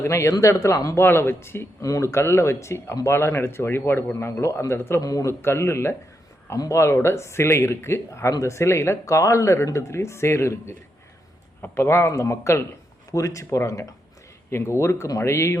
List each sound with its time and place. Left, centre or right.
0.0 s a man's voice: left
0.9 s a man's voice: left
1.8 s a man's voice: left
4.9 s a man's voice: left
5.3 s a man's voice: left